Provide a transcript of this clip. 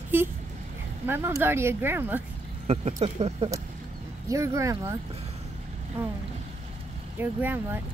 My mom's already a grandma. Your grandma. Your grandma.